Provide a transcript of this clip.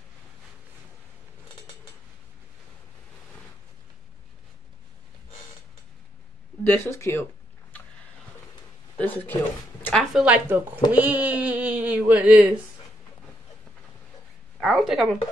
This is cute. This is cute. I feel like the queen with this. I don't think I'm gonna.